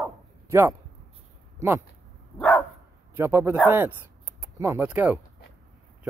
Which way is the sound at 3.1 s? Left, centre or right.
Centre.